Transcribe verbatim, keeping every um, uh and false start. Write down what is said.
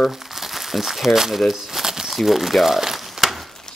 Let's tear into this and see what we got.